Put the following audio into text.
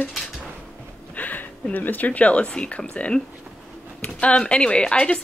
And then Mr. Jealousy comes in. Anyway, I just